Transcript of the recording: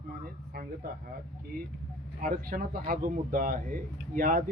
माने सांगत आहात की आरक्षणाचा हा जो मुद्दा आहे, याआधी.